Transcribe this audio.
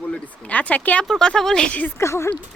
আচ্ছা, কে আপুর কথা বলে ডিসকাউন্ট।